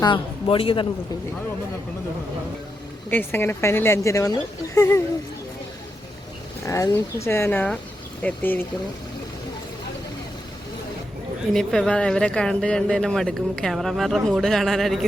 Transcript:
ആ ബോഡിക്ക് തണുപ്പ് ഫീൽ ചെയ്യും. ഗൈസ്, അങ്ങനെ ഫൈനലി അഞ്ജന വന്നു. അഞ്ജന എത്തിയിരിക്കുന്നു. ഇനിയിപ്പോൾ ഇവരെ കണ്ട് കണ്ട് തന്നെ മടുക്കും. ക്യാമറമാരുടെ മൂഡ് കാണാനായിരിക്കും.